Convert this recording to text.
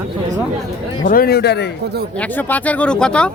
105-এর গরু কত?